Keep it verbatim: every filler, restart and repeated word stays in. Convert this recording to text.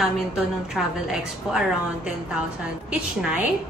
Namin to nung Travel Expo, around ten thousand each night.